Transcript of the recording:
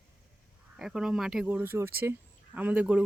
এখনও মাঠে গরু চড়ছে, আমাদের গরু।